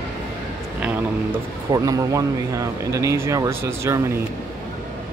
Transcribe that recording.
And on the court number 1, we have Indonesia versus Germany.